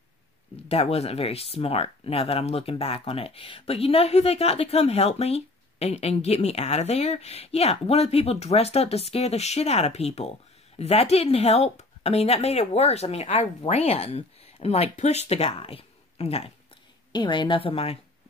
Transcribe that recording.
That wasn't very smart now that I'm looking back on it. But you know who they got to come help me and get me out of there? Yeah, one of the people dressed up to scare the shit out of people. That didn't help. I mean, that made it worse. I mean, I ran and, like, pushed the guy. Okay. Anyway, enough of my